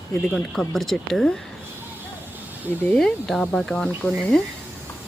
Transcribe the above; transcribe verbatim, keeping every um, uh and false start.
ఇదిగోండి కొబ్బరి చెట్టు. ఇది డాబాకు ఆనుకుని.